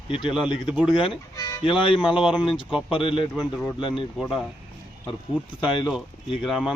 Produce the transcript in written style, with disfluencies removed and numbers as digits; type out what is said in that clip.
ఇటు ఇలా లిఖితపూడి కానీ, ఇలా ఈ మల్లవరం నుంచి కొప్పర్ వెళ్ళేటువంటి రోడ్లన్నీ కూడా మరి పూర్తి స్థాయిలో ఈ గ్రామాన్ని.